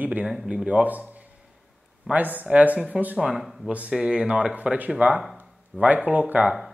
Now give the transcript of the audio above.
Libre, né? LibreOffice. Mas é assim que funciona. Você, na hora que for ativar, vai colocar.